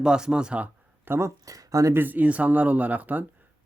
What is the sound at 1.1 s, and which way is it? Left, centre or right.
Speech, right.